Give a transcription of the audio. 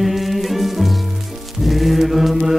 Near the